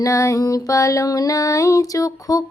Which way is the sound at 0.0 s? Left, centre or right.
Left.